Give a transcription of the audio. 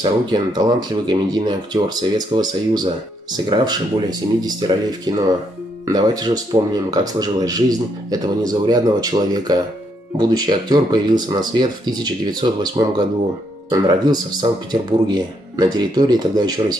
Сорокин – талантливый комедийный актер Советского Союза, сыгравший более 70 ролей в кино. Давайте же вспомним, как сложилась жизнь этого незаурядного человека. Будущий актер появился на свет в 1908 году. Он родился в Санкт-Петербурге, на территории тогда еще